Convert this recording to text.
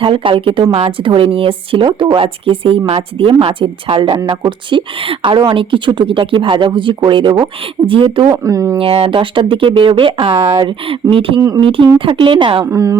ঝাল। কালকে তো মাছ ধরে নিয়ে এসেছিলো, তো আজকে সেই মাছ দিয়ে মাছের ঝাল রান্না করছি। আরও অনেক কিছু টুকিটাকি ভাজাভুজি করে দেবো, যেহেতু 10টার দিকে বেরোবে। আর মিটিং থাকলে না।